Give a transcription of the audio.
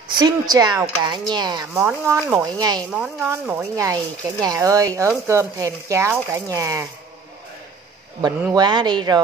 Xin chào cả nhà, món ngon mỗi ngày, món ngon mỗi ngày. Cả nhà ơi, ớn cơm thèm cháo cả nhà. Bệnh quá đi rồi.